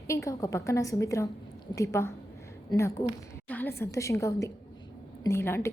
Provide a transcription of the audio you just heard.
ఇంకా ఒక పక్కన సుమిత్ర, దీప నాకు చాలా సంతోషంగా ఉంది, నీలాంటి.